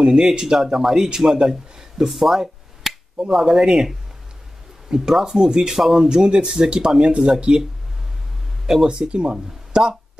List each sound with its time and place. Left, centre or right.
0.0 s a man's voice: right
2.8 s finger snapping: centre
3.3 s a man's voice: centre
6.0 s speech: right
8.8 s speech: right